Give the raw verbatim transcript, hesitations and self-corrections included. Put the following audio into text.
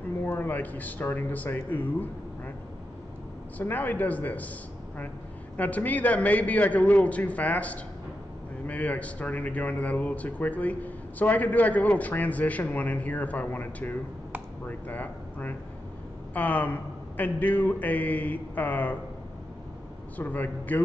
More like he's starting to say ooh, right? So now he does this, right? Now to me that may be like a little too fast. Maybe like starting to go into that a little too quickly. So I could do like a little transition one in here if I wanted to. Break that, right? Um, and do a uh, sort of a go.